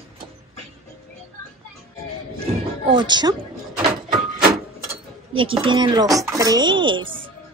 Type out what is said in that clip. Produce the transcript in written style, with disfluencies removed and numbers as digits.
8. Y aquí tienen los 3.